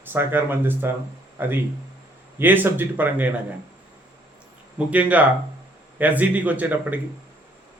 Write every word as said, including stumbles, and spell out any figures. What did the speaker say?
సహకారం అందిస్తాను. అది ఏ సబ్జెక్ట్ పరంగా అయినా కానీ. ముఖ్యంగా ఎస్జిటికి వచ్చేటప్పటికి.